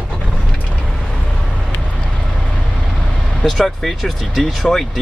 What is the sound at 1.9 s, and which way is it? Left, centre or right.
Vehicle, centre.